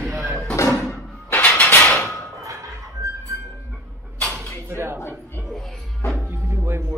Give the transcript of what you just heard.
You can do way more.